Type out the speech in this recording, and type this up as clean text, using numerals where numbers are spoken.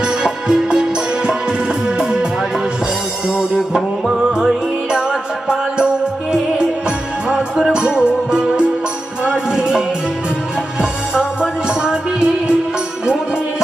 আরে শ্বশুর ঘুমাই রাজপালকে, ভাসুর ঘুমাই খাটে, আমার স্বামী ঘুমিয়ে।